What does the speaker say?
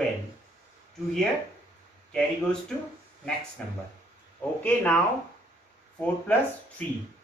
12. 2 here, carry goes to next number. Okay, now 4 plus 3.